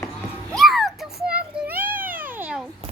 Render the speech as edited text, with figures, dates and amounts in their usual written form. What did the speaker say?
ย่ากระเฟืองแล้ว